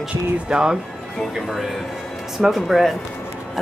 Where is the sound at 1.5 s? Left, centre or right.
Centre.